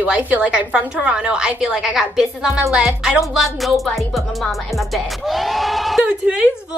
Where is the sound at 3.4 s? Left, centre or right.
Centre.